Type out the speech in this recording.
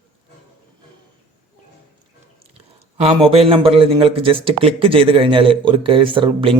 ആ മൊബൈൽ നമ്പറിൽ നിങ്ങൾക്ക് ജസ്റ്റ് ക്ലിക്ക് ചെയ്ത് കഴിഞ്ഞാൽ ഒരു കേഴ്സർ ബ്ലിങ്ക്.